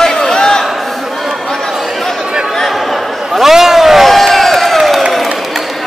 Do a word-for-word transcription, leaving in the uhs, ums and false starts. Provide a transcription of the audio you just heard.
¡Balón!